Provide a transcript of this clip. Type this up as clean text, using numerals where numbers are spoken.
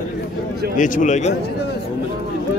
Nechi pul aka?